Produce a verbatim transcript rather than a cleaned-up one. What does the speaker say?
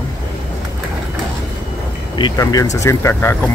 Y también se siente acá como